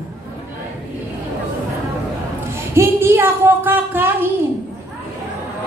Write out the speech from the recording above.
Hindi ako kakain.